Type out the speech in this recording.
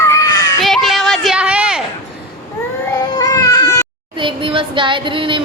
Cake લેવા જ્યાં હે. એક દિવસ ગાયત્રીને.